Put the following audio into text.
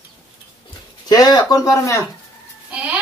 Che, kon par me?